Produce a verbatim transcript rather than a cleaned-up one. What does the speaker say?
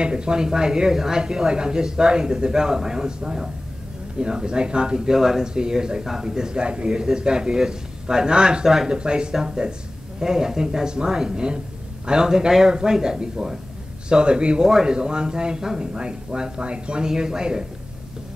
For twenty-five years, and I feel like I'm just starting to develop my own style. You know, 'cause I copied Bill Evans for years, I copied this guy for years, this guy for years, but now I'm starting to play stuff that's, hey, I think that's mine, man. I don't think I ever played that before. So the reward is a long time coming, like, like, like twenty years later.